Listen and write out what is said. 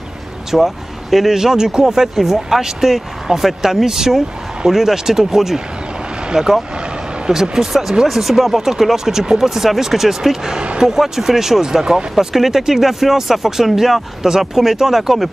Tu vois? Et les gens, du coup, en fait, ils vont acheter en fait ta mission au lieu d'acheter ton produit. D'accord? Donc c'est pour ça que c'est super important que lorsque tu proposes tes services, que tu expliques pourquoi tu fais les choses, d'accord? Parce que les techniques d'influence, ça fonctionne bien dans un premier temps, d'accord? Mais